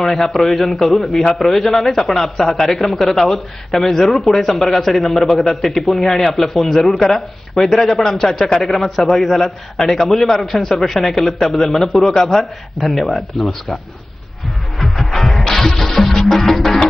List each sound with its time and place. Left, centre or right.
0.0 s speech: centre
14.8 s music: centre